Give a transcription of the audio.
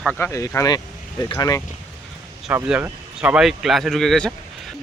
ফাঁকা, এখানে এখানে সব জায়গায় সবাই ক্লাসে ঢুকে গেছে।